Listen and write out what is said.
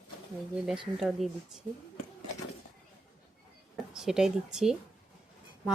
এই যে বেসনটাও দিয়ে দিচ্ছি, সেটাই দিচ্ছি।